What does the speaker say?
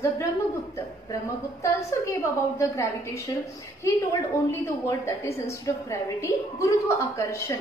The Brahmagupta. Brahmagupta also gave about the gravitation. He told only the word, that is, instead of gravity, Gurutva Akarshan.